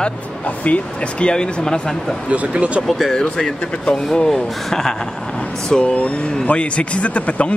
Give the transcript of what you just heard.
A fit, es que ya viene Semana Santa. Yo sé que los chapoteaderos ahí en Tepetongo son... Oye, ¿sí existe Tepetongo?